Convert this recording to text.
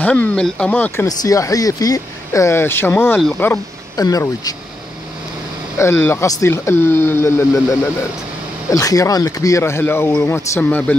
أهم الأماكن السياحية في شمال غرب النرويج. قصدي الخيران الكبيرة أو ما تسمى.